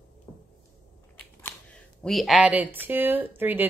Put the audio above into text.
We added 2 3-digit.